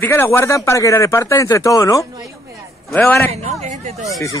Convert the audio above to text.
La guardan para que la repartan entre todos, ¿no? No hay humedad. No van a... No, que es entre todos. Sí.